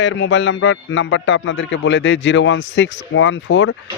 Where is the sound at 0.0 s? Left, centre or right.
Left.